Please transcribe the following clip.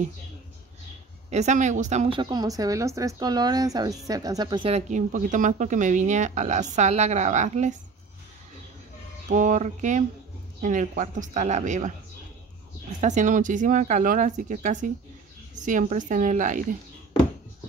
Esa me gusta mucho como se ve los tres colores. A ver si se alcanza a apreciar aquí un poquito más porque me vine a la sala a grabarles. Porque en el cuarto está la beba. Está haciendo muchísima calor, así que casi siempre está en el aire.